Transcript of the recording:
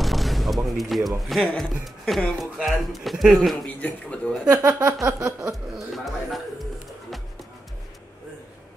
Abang DJ ya, Bang? Bukan, yang pijat kebetulan. Gimana, Pak, enak?